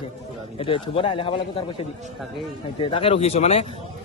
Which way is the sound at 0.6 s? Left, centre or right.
Left.